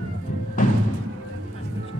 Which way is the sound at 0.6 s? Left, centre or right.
Left.